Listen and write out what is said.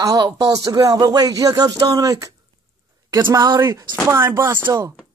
Oh, falls to the ground, but wait, here comes Dominic. Gets Mahari, spine buster.